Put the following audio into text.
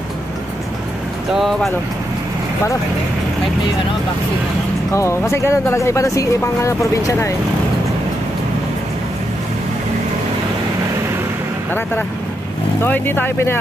So, paano? Paano? Kahit may ano, vaccine. Ano. Oo, kasi ganun talaga. Iba na si ibang ano, probinsya na eh. Tara, tara. So, hindi tayo